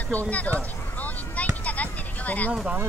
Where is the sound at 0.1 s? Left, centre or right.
Left.